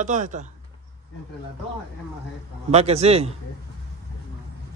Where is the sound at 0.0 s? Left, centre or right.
Centre.